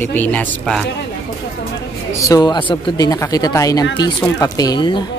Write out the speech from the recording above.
Pilipinas pa. So as of today, nakakita tayo ng pisong papel.